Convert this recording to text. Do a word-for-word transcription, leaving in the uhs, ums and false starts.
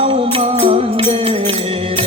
ઉમંગે.